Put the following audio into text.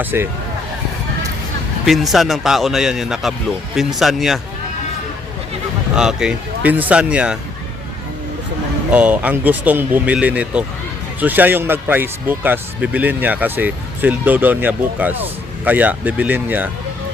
Kasi pinsan ng tao na yan yung naka-blue. Pinsan niya. Okay. Pinsan niya. Oh, ang gustong bumili nito. So siya yung nag-price bukas, bibilin niya kasi sweldo daw niya bukas. Kaya bibilin niya.